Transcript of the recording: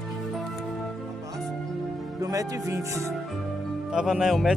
Abaixo do 1,20 m. Tava, né, 1,20